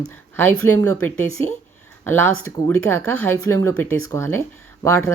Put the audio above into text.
High ఫ్లేమ్లో పెట్టేసి లాస్ట్కు ఉడికాక హై ఫ్లేమ్లో పెట్టేసుకోవాలి. వాటర్.